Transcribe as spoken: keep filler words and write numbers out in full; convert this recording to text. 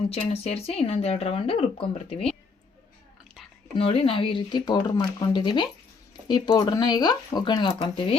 ಹುಣಸೆಹಣ್ಣು ಸೇರಿಸಿ ಇನ್ನೊಂದು ಎರಡು ರೌಂಡು ರುಬ್ಕೊಂಬರ್ತೀವಿ. ನೋಡಿ, ನಾವು ಈ ರೀತಿ ಪೌಡ್ರ್ ಮಾಡ್ಕೊಂಡಿದ್ದೀವಿ. ಈ ಪೌಡ್ರನ್ನ ಈಗ ಒಗ್ಗರಣೆಗೆ ಹಾಕೊತೀವಿ.